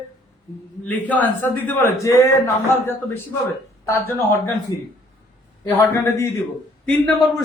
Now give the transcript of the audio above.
লিখে অ্যান্সার দিতে পারে, যে নাম্বার যত বেশি পাবে তার জন্য hot gun free. এই হটগানটা দিয়ে দিব। 3 নম্বর।